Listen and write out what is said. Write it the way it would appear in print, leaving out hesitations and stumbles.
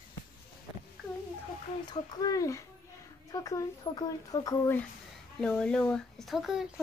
Cool, trop cool, trop cool. Trop cool, trop cool, trop cool. Lolo, c'est trop cool, trop